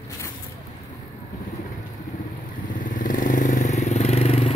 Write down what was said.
(no speech)